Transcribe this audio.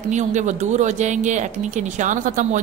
Acne होंगे वो दूर हो जाएंगे, एक्नी के निशान ख़त्म हो।